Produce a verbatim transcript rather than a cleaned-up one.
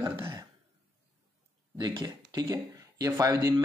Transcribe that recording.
करता है। देखिए, ठीक है, ये फाइव दिन में।